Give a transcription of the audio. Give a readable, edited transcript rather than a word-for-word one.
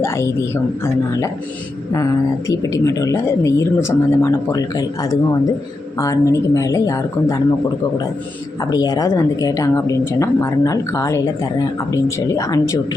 ஐதீகம். அதனால் தீப்பெட்டி மட்டும் இல்லை, இந்த இரும்பு சம்மந்தமான பொருட்கள் அதுவும் வந்து 6 மணிக்கு மேலே யாருக்கும் தானமாக கொடுக்கக்கூடாது. அப்படி யாராவது வந்து கேட்டாங்க அப்படின்னு சொன்னால் மறுநாள் காலையில் தர்றேன் அப்படின்னு சொல்லி அனுப்பிச்சி விட்ருங்க.